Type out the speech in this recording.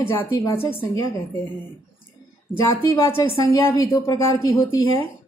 जातिवाचक संज्ञा कहते हैं। जातिवाचक संज्ञा भी दो प्रकार की होती है।